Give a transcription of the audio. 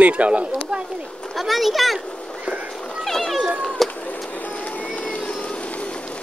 那条了。我们过来这里。爸爸，你看。